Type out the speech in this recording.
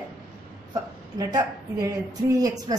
இல்லாட்டா இது 3x plus.